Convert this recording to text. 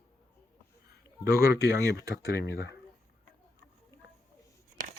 너그럽게 양해 부탁드립니다.